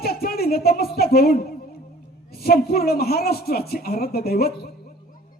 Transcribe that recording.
चरणी नतमस्तक होऊन संपूर्ण महाराष्ट्राचे आराध्य दैवत.